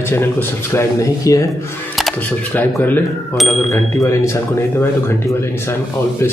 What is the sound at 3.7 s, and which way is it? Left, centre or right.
Speech, left.